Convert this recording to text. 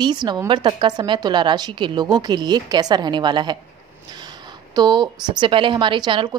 30 नवंबर तक का समय तुला राशि के लोगों के लिए कैसा रहने वाला है। तो सबसे पहले हमारे चैनल को